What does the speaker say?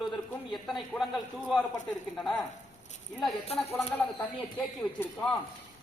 எத்தனை குளங்கள் தூர்வாரப்பட்டு இருக்கின்றன, இல்ல எத்தனை குளங்கள் அந்த தண்ணியை தேக்கி வச்சிருக்கோம்.